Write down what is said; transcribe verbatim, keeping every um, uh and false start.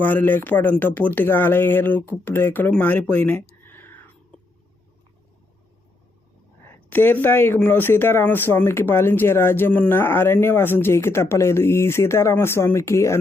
వారు లేకపోవడంతో పూర్తిగా ఆలయ రూపురేఖలు మారిపోయినాయి. త్రేతాయుగంలో సీతారామస్వామికి పాలించే రాజ్యమున్న అరణ్యవాసం చేయక తప్పలేదు. ఈ సీతారామస్వామికి.